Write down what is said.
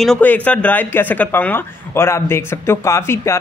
तीनों को एक साथ ड्राइव कैसे कर पाऊंगा। और आप देख सकते हो काफ़ी प्यारा।